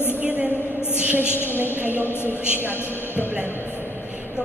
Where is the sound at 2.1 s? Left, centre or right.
Left.